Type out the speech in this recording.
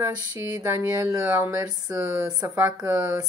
Și Daniel au mers să facă.